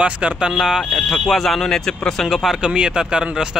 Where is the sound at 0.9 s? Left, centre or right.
Centre.